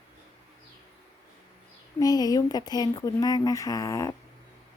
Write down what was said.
แม่อย่ายุ่งกับแทนคุณมากนะครับ